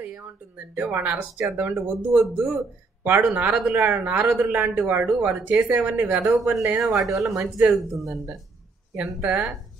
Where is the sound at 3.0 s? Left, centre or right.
Right.